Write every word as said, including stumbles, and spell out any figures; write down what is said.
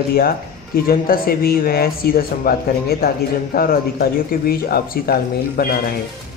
दिया कि जनता से भी वह सीधा संवाद करेंगे ताकि जनता और अधिकारियों के बीच आपसी तालमेल बना रहे।